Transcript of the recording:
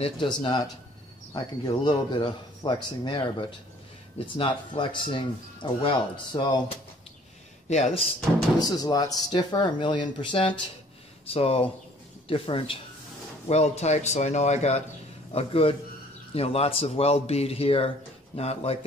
It does not, I can get a little bit of flexing there, but it's not flexing a weld. So yeah, this is a lot stiffer, 1,000,000%. So different weld types. So I know I got a good, you know, lots of weld bead here, not like